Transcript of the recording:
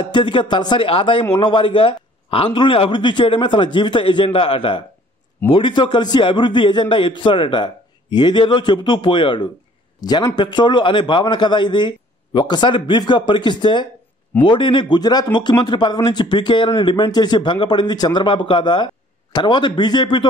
అత్యధిక తలసరి ఆదాయం ఉన్నవారిగా ఆంధ్రుల్ని అభివృద్ధి చేయడమే తన జీవిత ఎజెండా అట. మోడీతో కలిసి అభివృద్ధి ఎజెండా ఎత్తుతాడట. ఏదేదో చెబుతూ పోయాడు. జనం పిచ్చోళ్ళు అనే భావన కదా ఇది. ఒక్కసారి బ్రీఫ్గా పరికిస్తే మోడీని గుజరాత్ ముఖ్యమంత్రి పదవి నుంచి పీకేయాలని డిమాండ్ చేసి భంగపడింది చంద్రబాబు కాదా? తర్వాత బీజేపీతో